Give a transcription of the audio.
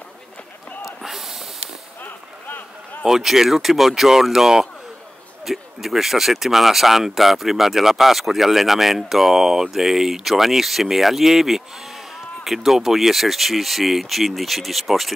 Oggi è l'ultimo giorno di questa settimana santa prima della Pasqua di allenamento dei giovanissimi allievi, che dopo gli esercizi ginnici disposti